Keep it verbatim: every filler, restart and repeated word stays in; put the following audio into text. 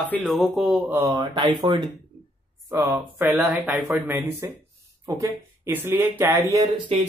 काफी लोगों को टाइफॉइड फैला है टाइफॉइड मैरी से। ओके, इसलिए कैरियर स्टेज।